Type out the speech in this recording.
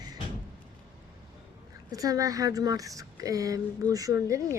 Zaten ben her cumartesi buluşuyorum dedim ya.